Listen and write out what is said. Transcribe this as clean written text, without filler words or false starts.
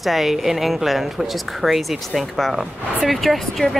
Day in England, which is crazy to think about. So we've just driven